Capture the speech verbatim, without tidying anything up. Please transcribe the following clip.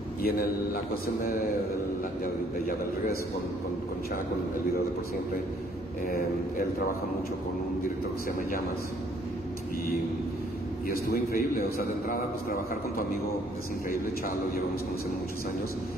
Y en el- la cuestión de, de la- ya, de ya del regreso con, con, con Cha, con el video de Por Siempre, eh, él trabaja mucho con un director que se llama Llamas. Y, y estuvo increíble, o sea, de entrada, pues trabajar con tu amigo es increíble, Cha lo llevamos conociendo muchos años.